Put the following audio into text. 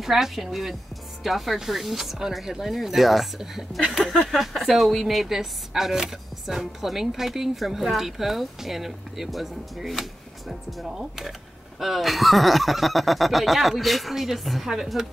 Contraption. We would stuff our curtains on our headliner, and that was not good. So we made this out of some plumbing piping from Home Depot, and it wasn't very expensive at all. But yeah, we basically just have it hooked.